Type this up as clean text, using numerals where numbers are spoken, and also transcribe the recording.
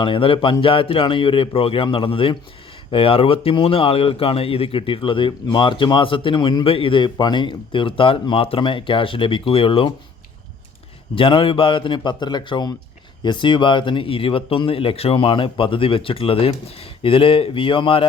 എന്നാലും പഞ്ചായത്തിലാണ് ഈ ഒരു പ്രോഗ്രാം നടന്നത്. 63 ആളുകൾക്കാണ് ഇത് കിട്ടിയിട്ടുള്ളത്. മാർച്ച് മാസത്തിന് മുൻപ് ഇത് പണി തീർത്താൽ മാത്രമേ ക്യാഷ് ലഭിക്കുകയുള്ളൂ. ജനറൽ വിഭാഗത്തിന് 10.5 ലക്ഷവും SC വിഭാഗത്തിന് 21 ലക്ഷവുമാണ് പദ്ധതി വെച്ചിട്ടുള്ളത്. ഇതിൽ VOമാരാ.